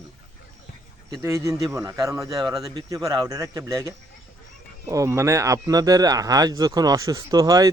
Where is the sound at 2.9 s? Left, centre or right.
Right.